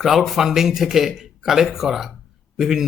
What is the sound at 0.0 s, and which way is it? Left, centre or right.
Speech, centre.